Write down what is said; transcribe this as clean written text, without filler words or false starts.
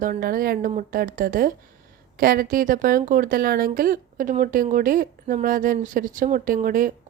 അതുകൊണ്ടാണ് 2 മുട്ട എടുത്തത്. ക്യാരറ്റ് ഈത്തപ്പഴം കൂടുതലാണെങ്കിൽ ഒരു മുട്ടയും കൂടി നമ്മളതനുസരിച്ച് മുട്ടയും കൂടി.